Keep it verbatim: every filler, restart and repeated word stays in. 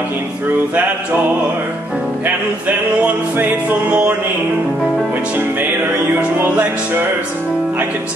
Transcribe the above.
Walking through that door. And then one fateful morning, when she made her usual lectures, I could